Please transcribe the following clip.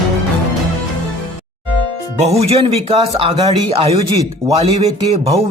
बहुजन विकास आघाडी आयोजित वालिव येथे भव्य.